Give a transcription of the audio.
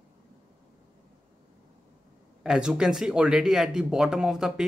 As you can see already at the bottom of the page,